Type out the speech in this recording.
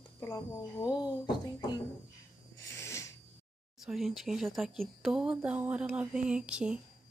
Pra lavar o rosto, enfim. Só gente, quem já tá aqui toda hora, ela vem aqui.